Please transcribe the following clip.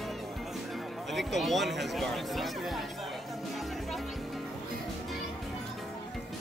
I think the one has garlic.